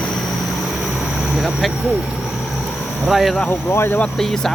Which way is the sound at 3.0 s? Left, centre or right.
Centre.